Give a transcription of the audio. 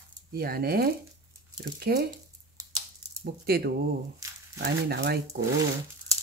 이 안에 이렇게 목대도 많이 나와 있고.